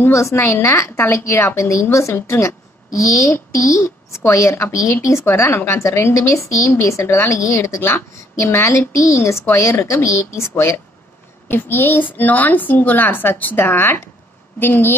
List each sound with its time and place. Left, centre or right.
0.1 s a woman's voice: left
0.7 s a woman's voice: left
2.1 s a woman's voice: left
6.7 s a woman's voice: left
8.4 s a woman's voice: left
10.0 s a woman's voice: left
11.4 s a woman's voice: left